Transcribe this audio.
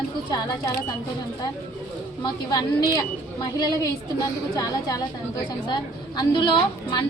చాలా చాలా సంతోషం సార్. మాకు ఇవన్నీ మహిళలకే ఇస్తున్నందుకు చాలా చాలా సంతోషం సార్. అందులో.